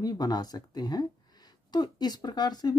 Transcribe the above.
भी बना सकते हैं। तो इस प्रकार से भी।